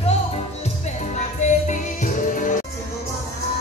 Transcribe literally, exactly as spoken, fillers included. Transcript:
Go to bed, my baby.